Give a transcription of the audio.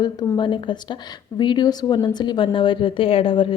ತುಂಬಾ ಕಷ್ಟ. Videos ಒಂದೊಂದ್ಸಲಿ 1 hour ಇರುತ್ತೆ, 2 ಅವರ್.